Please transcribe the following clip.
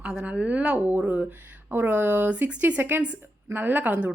அதை நல்லா ஒரு 60 செகண்ட்ஸ் நல்லா கலந்து.